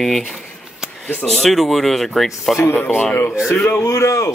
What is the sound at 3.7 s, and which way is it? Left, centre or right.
Speech, left.